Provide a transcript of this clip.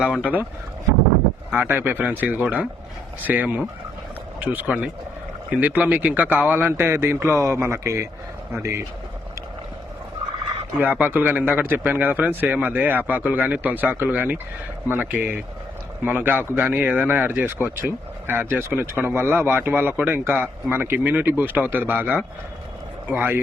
ఉంటుందో ఆ టైపే ఫ్రెండ్స్. ఇది కూడా సేమ్ చూసుకోండి. ఇందులో మీకు ఇంకా కావాలంటే దీంట్లో మనకి అది వేపాకులు కానీ ఇందాక చెప్పాను కదా ఫ్రెండ్స్, సేమ్ అదే వేపాకులు కానీ తులసాకులు కానీ మనకి మునగాకు కానీ ఏదైనా యాడ్ చేసుకోవచ్చు. యాడ్ చేసుకుని ఇచ్చుకోవడం వల్ల వాటి వల్ల కూడా ఇంకా మనకి ఇమ్యూనిటీ బూస్ట్ అవుతుంది బాగా.